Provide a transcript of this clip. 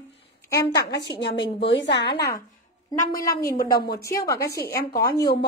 Em tặng các chị nhà mình với giá là 55.000 một đồng một chiếc và các chị em có nhiều mẫu.